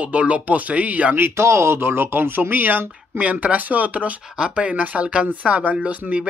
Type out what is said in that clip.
lo poseían y todo lo consumían, mientras otros apenas alcanzaban los niveles.